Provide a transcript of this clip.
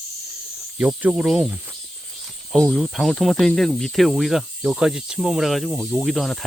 옆쪽으로 어우, 여기 방울토마토인데 밑에 오이가 여기까지 침범을 해가지고 여기도 하나.